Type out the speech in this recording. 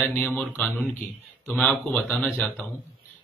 नियम और कानून की, तो मैं आपको बताना चाहता हूं।